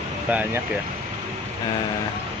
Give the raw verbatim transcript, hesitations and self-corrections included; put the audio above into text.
Banyak ya. Nah.